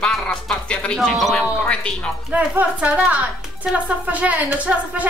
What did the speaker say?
Barra spaziatrice, No. come un cretino. Dai, forza, dai. Ce la sta facendo, ce la sta facendo.